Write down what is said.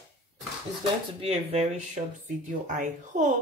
It's going to be a very short video, I hope.